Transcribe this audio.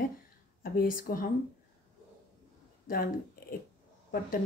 अभी इसको हम दाल एक बर्तन।